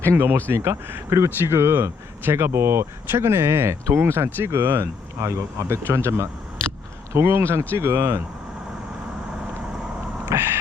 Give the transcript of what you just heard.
100 넘었으니까. 그리고 지금 제가 뭐 최근에 동영상 찍은, 이거 맥주 한 잔만, 동영상 찍은.